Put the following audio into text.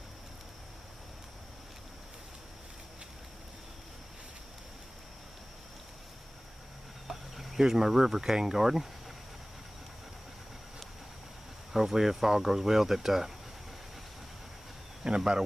Here's my Rivercane garden. Hopefully if all goes well that in about a